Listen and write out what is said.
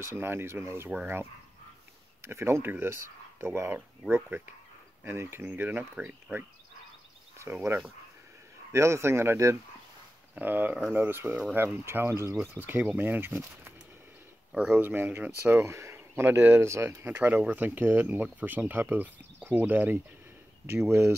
SM90s when those wear out. If you don't do this, they'll wear out real quick and you can get an upgrade, right? So whatever. The other thing that I did or noticed that we're having challenges with was cable management or hose management. So what I did is I tried to overthink it and look for some type of cool daddy gee whiz.